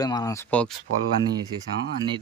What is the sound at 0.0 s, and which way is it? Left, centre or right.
Speech, centre.